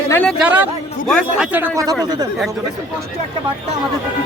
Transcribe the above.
নাইলে যারা আচ্ছা, একটা কথা বলতে দেন। স্পষ্ট একটা বার্তা আমাদের পক্ষ।